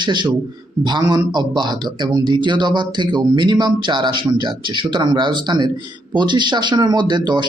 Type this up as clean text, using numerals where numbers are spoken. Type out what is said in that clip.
শেষেও ভাঙন অব্যাহত এবং দ্বিতীয় দফার থেকেও মিনিমাম 4 আসন যাচ্ছে। সুতরাং রাজস্থানের 25 আসনের মধ্যে 10।